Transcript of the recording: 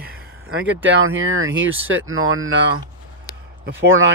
I get down here and he's sitting on the